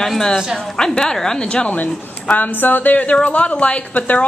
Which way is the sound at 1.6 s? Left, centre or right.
Left.